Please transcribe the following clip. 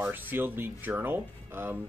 Our Sealed League Journal.